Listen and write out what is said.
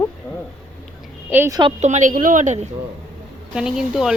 এই সব তোমার এগুলো অর্ডারে। এখানে কিন্তু।